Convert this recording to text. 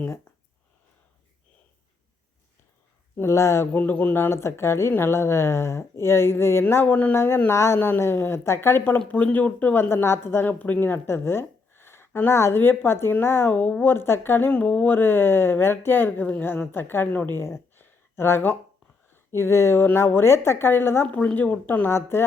நல்லா குண்டு குண்டான தக்காளி நல்லா. இது என்ன ஒன்றுனாங்க, நான் தக்காளி பழம் புழிஞ்சு விட்டு வந்த நாற்று தாங்க பிடுங்கி நட்டது. ஆனால் அதுவே பார்த்திங்கன்னா ஒவ்வொரு தக்காளியும் ஒவ்வொரு வெரைட்டியாக இருக்குதுங்க. அந்த தக்காளியினுடைய ரகம். இது நான் ஒரே தக்காளியில் தான் புழிஞ்சு விட்டோம் நாற்று.